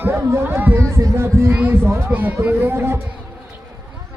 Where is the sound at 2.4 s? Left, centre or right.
Right.